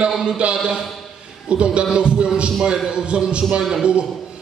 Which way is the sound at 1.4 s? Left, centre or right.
Right.